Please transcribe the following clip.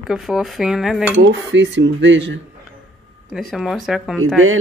Ficou fofinho, né, Neide? Fofíssimo, veja. Deixa eu mostrar como tá aqui.